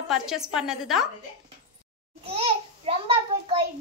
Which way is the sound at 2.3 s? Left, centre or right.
Right.